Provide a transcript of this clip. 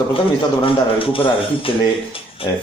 Protagonista dovrà andare a recuperare tutte le